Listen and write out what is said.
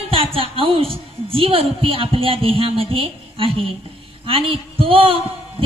भगवंताचा अंश जीवरूपी आपल्या देहामध्ये आहे आणि तो.